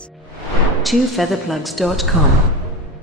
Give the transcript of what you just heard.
2featherplugs.com.